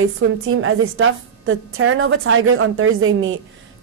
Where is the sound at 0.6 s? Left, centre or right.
Right.